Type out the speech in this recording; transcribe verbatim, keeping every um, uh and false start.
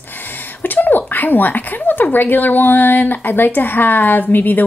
Which one do I want? I kind of want the regular one. I'd like to have maybe the